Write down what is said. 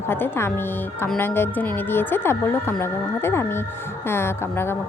মাখাতে। তা আমি কামরাঙ্গা একজন এনে দিয়েছে, তা বললো কামরাঙ্গা মাখাতে, তা আমি কামরাঙ্গা।